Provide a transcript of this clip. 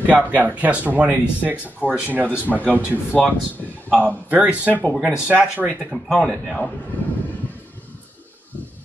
Got our Kester 186. Of course, you know this is my go-to flux. Very simple. We're going to saturate the component now.